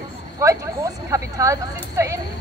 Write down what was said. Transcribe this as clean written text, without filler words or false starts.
Freut die großen KapitalbesitzerInnen.